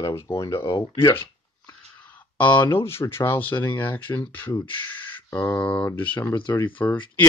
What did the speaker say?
I was going to owe. Yes. Notice for trial setting action. Pooch. December 31st.